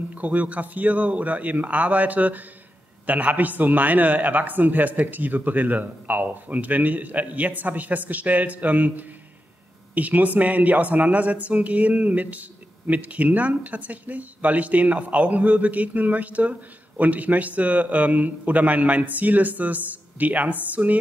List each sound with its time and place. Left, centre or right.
0.1 s speech: right